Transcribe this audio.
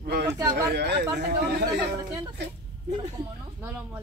Porque aparte que vos me estás ofreciendo, sí. Pero como no. No lo.